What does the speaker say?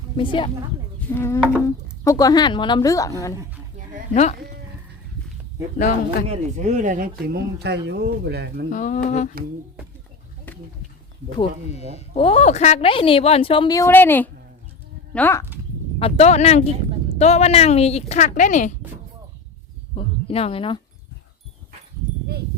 ไม่เชื่อ เขาก็ห่านหมอลำเรื่องกัน เนาะ ลองกัน เมียนี่ซื้อแล้วยังสิมุงใช้อยู่บ่เลยมัน อ๋อ บ่ ผู้ โอ้คักได้นี่บอนชมวิวได้นี่ เนาะเอาโต๊ะนั่งกิโต๊ะมานั่งนี่อีกคักได้นี่ โอ้พี่น้องไงเนาะ